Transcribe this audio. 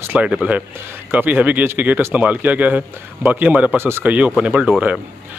Slidable है। काफ़ी heavy gauge के गेट इस्तेमाल किया गया है। बाकी हमारे पास इसका ये ओपनेबल डोर है।